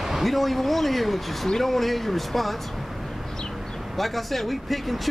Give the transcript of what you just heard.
We don't even want to hear what you say. We don't want to hear your response. Like I said, we pick and choose.